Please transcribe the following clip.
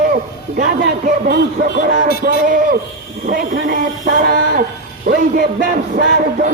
গাজাকে ধ্বংস করার পরে সেখানে তারা ওই যে ব্যবসার জন্য।